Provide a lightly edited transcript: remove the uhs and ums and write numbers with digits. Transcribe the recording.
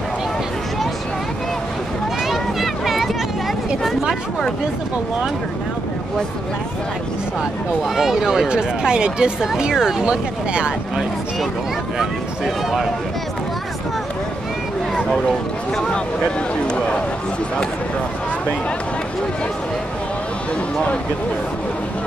It's much more visible longer now than it was the last time we saw it go up. Oh, You know, it just kind of disappeared. Look at that. Nice, it's still going. Yeah, you'll see it a while yet. Out over, heading to out across Spain. Takes long to get there.